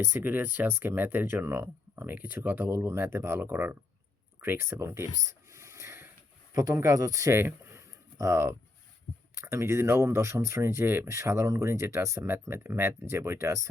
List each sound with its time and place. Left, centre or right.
0.0 s speech: right
2.6 s speech: right
3.5 s speech: right
5.2 s a sound: right
6.5 s speech: right
7.3 s a sound: right
9.4 s speech: right